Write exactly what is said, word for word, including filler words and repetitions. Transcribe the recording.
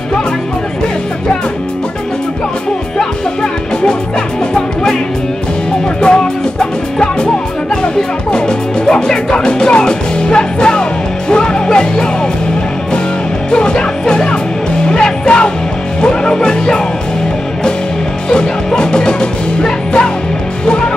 Guys, for the system down. We're looking to God, who's got the back, who's got the fuck way. Over God is stop the die one, and that'll be the move. Fucking gonna go. Let's out, put on the radio. Do not sit up. Let's out, put on the radio. Do not fuck it. Let's out, put on the